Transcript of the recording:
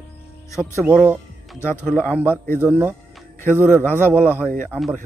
সবচেয়ে বড় জাত হলো আম্বার, এই জন্য খেজুরের রাজা বলা হয় এই আম্বার।